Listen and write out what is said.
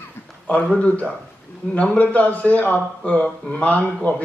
और मृदुता, नम्रता से आप मान को।